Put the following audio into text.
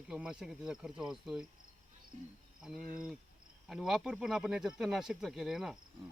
किंवा मशागतीचा खर्च वाचतोय आणि आणि वापर पण आपण याच्यात तणनाशकचा केला आहे ना.